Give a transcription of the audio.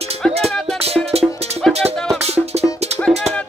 Pa' que la atendiera, porque estaba mal. Pa' que la